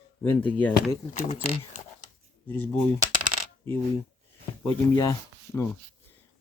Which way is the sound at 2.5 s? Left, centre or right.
Centre.